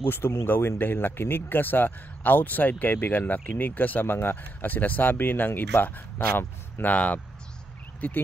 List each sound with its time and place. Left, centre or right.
0.1 s speech: left